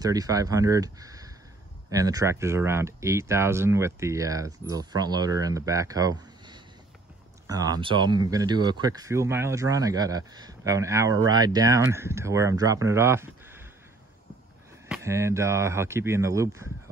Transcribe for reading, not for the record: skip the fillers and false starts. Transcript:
3,500, and the tractor's around 8,000 with the little front loader and the backhoe. So I'm gonna do a quick fuel mileage run. I got about an hour ride down to where I'm dropping it off, and I'll keep you in the loop.